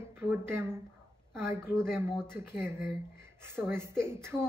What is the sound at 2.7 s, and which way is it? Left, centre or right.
Speech, centre.